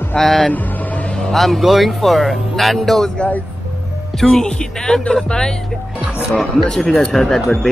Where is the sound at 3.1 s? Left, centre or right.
Left.